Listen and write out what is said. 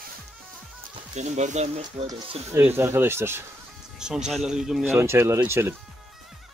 Benim bardağım yok var ya. Evet arkadaşlar. Son çayları yudumlayalım. Son çayları içelim.